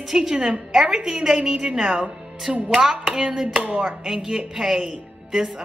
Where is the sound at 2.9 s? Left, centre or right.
Right.